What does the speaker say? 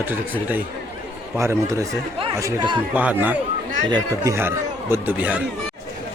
দেখছেন, এটাই পাহাড়ের মধ্যে রয়েছে। আসলে এটা কোনো পাহাড় না, এটা একটা বিহার, বৌদ্ধ বিহার।